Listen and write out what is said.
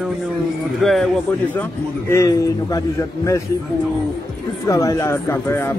Nou trè rèkonésan é nou ka di zòt mèsi pou tout travay-la zòt ka fè a.